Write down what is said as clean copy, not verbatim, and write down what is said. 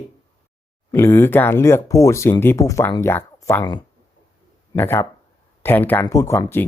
หรือการเลือกพูดสิ่งที่ผู้ฟังอยากฟัง นะครับ แทนการพูดความจริง